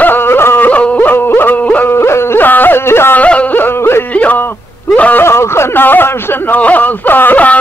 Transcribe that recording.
خناشناسا.